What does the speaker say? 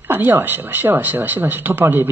Yani yavaş yavaş yavaş yavaş yavaş toparlayabilir.